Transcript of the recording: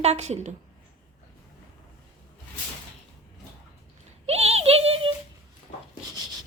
टाकशील तू. ई, घे, घे, घे.